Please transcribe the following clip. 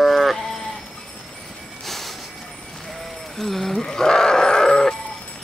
Hello.